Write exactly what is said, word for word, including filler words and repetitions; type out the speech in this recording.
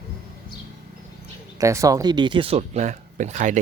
แต่ซองที่ดีที่สุดนะเป็นไข่เด็ก